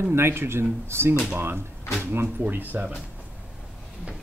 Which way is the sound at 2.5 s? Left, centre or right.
Right.